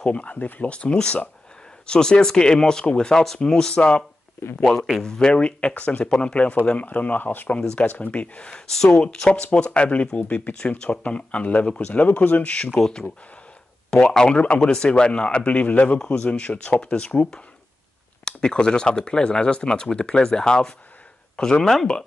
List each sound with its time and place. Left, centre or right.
0.0 s speech: left
6.9 s speech: left; by 8.9 s centre
9.3 s speech: left
12.7 s speech: centre